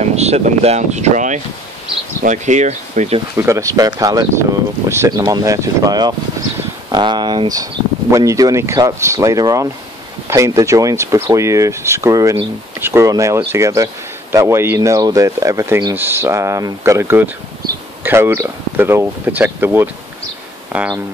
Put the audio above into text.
And we'll sit them down to dry. Like here, we've got a spare pallet, so we're sitting them on there to dry off. And when you do any cuts later on, paint the joints before you screw or nail it together. That way you know that everything's got a good coat that'll protect the wood.